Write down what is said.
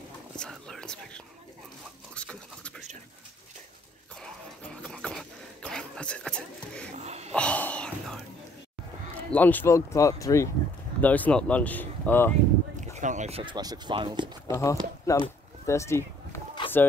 That's that low inspection. Looks good, looks pretty good. Come on, come on, come on, come on, come on. That's it, that's it. Oh no. Lunch vlog part 3. Though it's not lunch. It's currently 6x6 finals. Uh-huh. I'm thirsty. So.